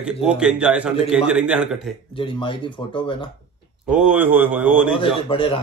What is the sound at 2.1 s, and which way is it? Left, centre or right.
Speech, centre.